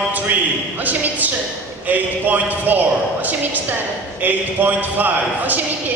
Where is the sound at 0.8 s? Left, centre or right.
Right.